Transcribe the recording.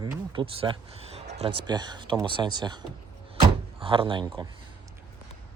Ну, тут все, в принципі, в тому сенсі гарненько.